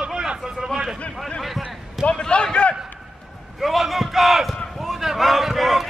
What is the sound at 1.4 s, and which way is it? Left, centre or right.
Basketball bounce, centre.